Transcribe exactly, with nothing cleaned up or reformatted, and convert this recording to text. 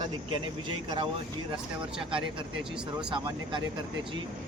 मताधिक्याने विजयी करावं ही रस्त्यावरच्या कार्यकर्त्याची, सर्वसामान्य कार्यकर्त्याची.